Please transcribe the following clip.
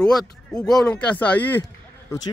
Outro, o gol não quer sair. O time